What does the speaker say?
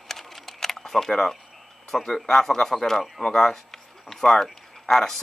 I fucked that up. I fucked that up. Oh my gosh. I'm fired. I had a